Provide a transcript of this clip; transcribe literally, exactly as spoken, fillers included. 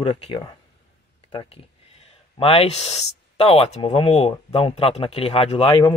Aqui, ó. Tá aqui. Mas tá ótimo. Vamos dar um trato naquele rádio lá e vamos.